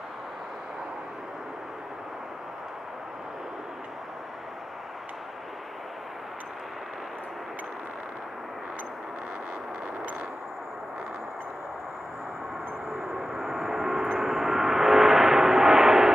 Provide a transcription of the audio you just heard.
(no speech)